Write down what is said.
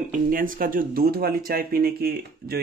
Indians का जो दूध वाली चाय पीने की जो